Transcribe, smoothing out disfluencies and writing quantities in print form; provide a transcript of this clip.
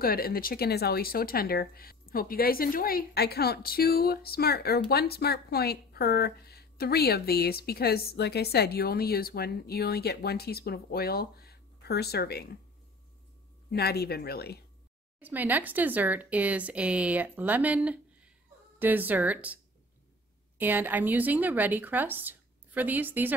Good, and the chicken is always so tender. Hope you guys enjoy. I count 1 SmartPoint per 3 of these because, like I said, you only use one, you only get 1 teaspoon of oil per serving. Not even really. My next dessert is a lemon dessert, and I'm using the Ready Crust for these. These